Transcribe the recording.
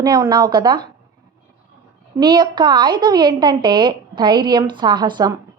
ఉన్నావు కదా. నీ యొక్క ఆయుధం ఏంటంటే ధైర్యం, సాహసం.